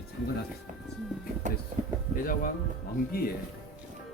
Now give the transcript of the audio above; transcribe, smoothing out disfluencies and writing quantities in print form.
창건하셨습니다. 그래서 애자왕 왕비의.